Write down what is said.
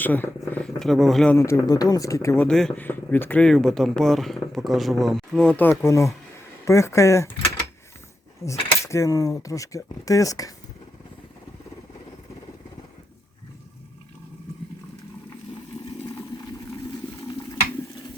Ще треба вглянути в бетон, скільки води, відкрию, бо там пар, покажу вам. Ну а так воно пихкає. Скину трошки тиск.